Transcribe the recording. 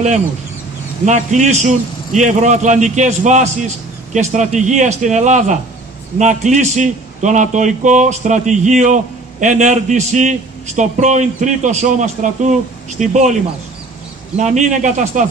Πολέμους. Να κλείσουν οι ευρωατλαντικές βάσεις και στρατηγία στην Ελλάδα. Να κλείσει το νατοικό στρατηγείο NRDC στο πρώην τρίτο σώμα στρατού στην πόλη μας. Να μην εγκατασταθούν.